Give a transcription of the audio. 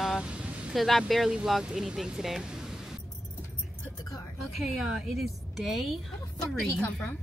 Because I barely vlogged anything today. Put the car. Okay, y'all, it is day 3. Come from?